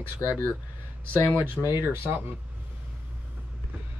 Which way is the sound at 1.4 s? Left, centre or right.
Right.